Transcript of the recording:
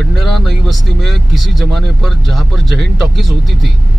बडनेरा नई बस्ती में किसी जमाने पर जहाँ पर जैन टॉकीज होती थी।